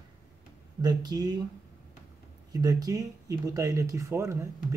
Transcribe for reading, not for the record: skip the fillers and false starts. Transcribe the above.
Daqui e daqui, e botar ele aqui fora, né?